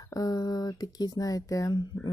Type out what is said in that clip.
Такий, знаєте,